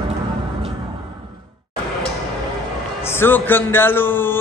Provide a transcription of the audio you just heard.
Sugeng Dalu.